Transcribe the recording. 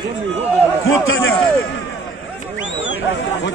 Kutanja.